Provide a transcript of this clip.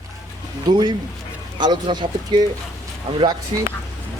দুই আলোচনা সাপেক্ষে আমি রাখছি।